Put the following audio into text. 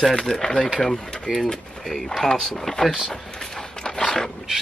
Said that they come in a parcel like this, so we just